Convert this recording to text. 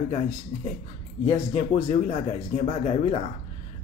Guys. Yes, gen koze wi la, guys. Gen bagay wi la.